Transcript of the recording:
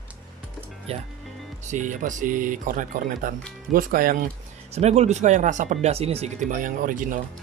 Ya, si apa si kornet-kornetan. Gue suka yang, sebenarnya gue lebih suka yang rasa pedas ini sih ketimbang yang original.